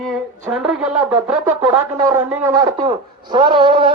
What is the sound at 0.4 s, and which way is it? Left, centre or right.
A man's voice, centre.